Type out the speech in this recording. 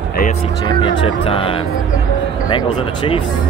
AFC Championship time. Bengals and the Chiefs.